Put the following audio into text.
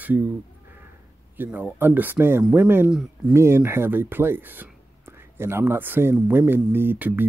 to, you know, understand women, men have a place. And I'm not saying women need to be